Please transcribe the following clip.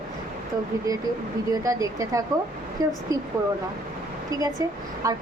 তো ভিডিওটা দেখতে থাকো, কেউ স্কিপ করো না, ঠিক আছে? আর।